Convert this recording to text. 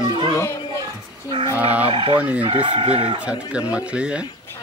Born in this village at Maclear.